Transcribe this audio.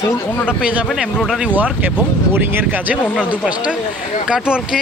ফুল ওড়নাটা পেয়ে যাবেন এমব্রয়ডারি ওয়ার্ক এবং বোরিংয়ের কাজের। ওড়নার দুপাশটা কাটওয়ার্কে।